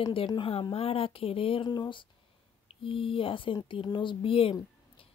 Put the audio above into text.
Aprendernos a amar, a querernos y a sentirnos bien.